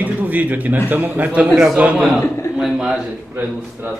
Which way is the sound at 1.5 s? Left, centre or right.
Centre.